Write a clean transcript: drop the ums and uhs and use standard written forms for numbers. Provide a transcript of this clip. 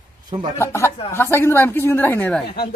সোমবার। হাসা কিন্তু ভাই, আমি কিছু কিন্তু রাখি নাই ভাই।